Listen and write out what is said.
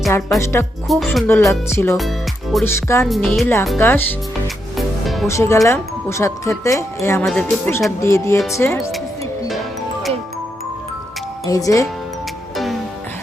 চারপাশটা খুব সুন্দর লাগছিল, পরিষ্কার নীল আকাশ। বসে গেলাম প্রসাদ খেতে। এই আমাদেরকে প্রসাদ দিয়ে দিয়েছে। এই যে।